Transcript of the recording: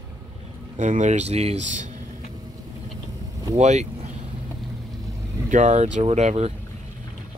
Then there's these light guards or whatever.